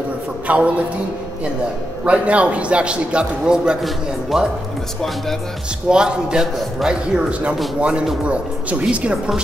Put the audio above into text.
For powerlifting right now he's actually got the world record in what? In the squat and deadlift. Squat and deadlift right here is number 1 in the world. So he's gonna personally